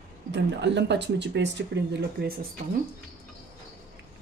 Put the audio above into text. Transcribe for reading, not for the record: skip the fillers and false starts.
ఇదండి అల్లం పచ్చిమిర్చి పేస్ట్ ఇప్పుడు ఇందులోకి వేసేస్తాను.